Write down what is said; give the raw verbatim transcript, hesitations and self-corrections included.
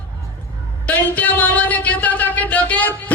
ટંટ્યા મામાને કહેતા હતા કે ડકેત.